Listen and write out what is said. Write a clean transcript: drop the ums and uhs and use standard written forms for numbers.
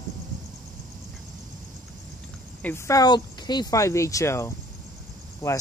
A fouled K5HL.